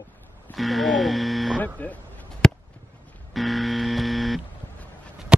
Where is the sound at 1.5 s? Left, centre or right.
Left.